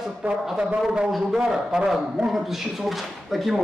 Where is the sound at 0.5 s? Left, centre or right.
Centre.